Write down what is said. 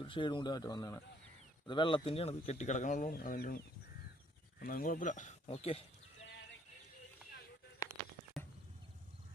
ഷെയ്ഡും കൂടി ആയിട്ട് വന്നതാണ്. അത് വെള്ളത്തിന്റെയാണ്, അത് കെട്ടിക്കിടക്കണ വെള്ളമാണ് അതിന്റെ. എന്നാലും കുഴപ്പമില്ല. ഓക്കെ.